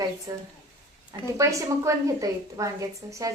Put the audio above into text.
आणि ते पैसे मग कोण घेता येत वांग्याचं?